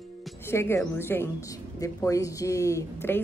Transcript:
Chegamos, gente. Depois de 3